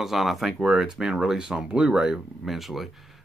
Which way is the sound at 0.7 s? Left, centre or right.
Centre.